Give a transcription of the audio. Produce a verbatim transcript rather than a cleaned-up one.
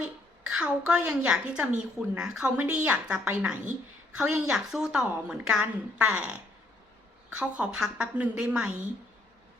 เขาก็ยังอยากที่จะมีคุณนะ เขาไม่ได้อยากจะไปไหน เขายังอยากสู้ต่อเหมือนกัน แต่ เขาขอพักแป๊บหนึ่งได้ไหม